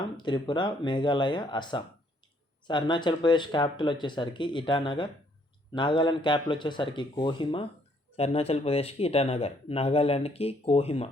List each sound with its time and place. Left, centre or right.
0.0 s speech: centre